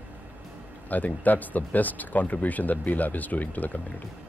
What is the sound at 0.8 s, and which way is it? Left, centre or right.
Speech, left.